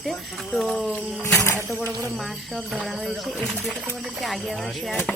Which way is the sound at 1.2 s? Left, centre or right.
Left.